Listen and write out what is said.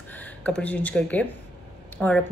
कपड़े चेंज करके और।